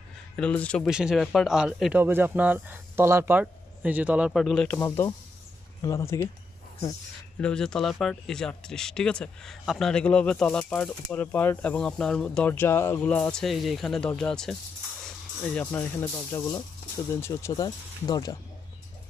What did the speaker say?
এটা হলো যে 24 ইঞ্চি ব্যাক পার্ট। আর এটা হবে যে আপনার তলার পার্ট, এই যে তলার পার্টগুলো একটা মাপ দাও মাথা থেকে, হ্যাঁ এটা হচ্ছে তলার পার্ট, এই যে 38, ঠিক আছে। আপনার এগুলো হবে তলার পার্ট, উপরের পার্ট, এবং আপনার দরজাগুলো আছে, এই যে এখানে দরজা আছে, এই যে আপনার এখানে দরজাগুলো 14 ইঞ্চি উচ্চতার দরজা।